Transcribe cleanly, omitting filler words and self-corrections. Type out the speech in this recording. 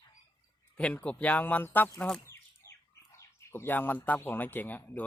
เป็นกบยางมันตับนะครับ กบยางมันตับของนายเก่งอะดู